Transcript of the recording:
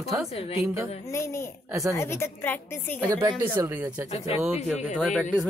था टीम का? नहीं, अभी ऐसा नहीं था। तक प्रैक्टिस ही कर रहे हैं। अच्छा, प्रैक्टिस चल रही है। अच्छा, ओके, तुम्हारी प्रैक्टिस।